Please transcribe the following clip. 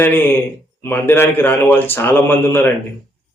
అని మందిరానికి రాని వాళ్ళు చాలా మంది ఉన్నారండి.